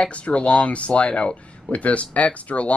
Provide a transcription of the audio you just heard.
Extra long slide out with this extra long.